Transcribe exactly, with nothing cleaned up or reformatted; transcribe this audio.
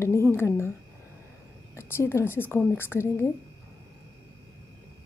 नहीं करना। अच्छी तरह से इसको मिक्स करेंगे।